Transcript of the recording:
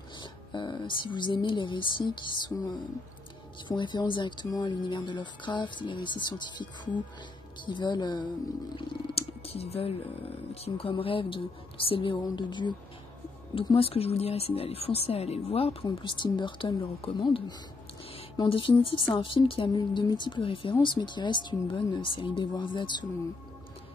Si vous aimez les récits qui font référence directement à l'univers de Lovecraft, les récits scientifiques fous qui ont comme rêve de s'élever au rang de Dieu. Donc moi, ce que je vous dirais, c'est d'aller foncer à aller le voir, pour en plus Tim Burton le recommande. Mais en définitive, c'est un film qui a de multiples références, mais qui reste une bonne série B voire Z selon.